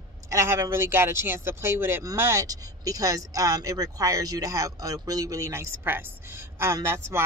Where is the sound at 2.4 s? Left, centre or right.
Right.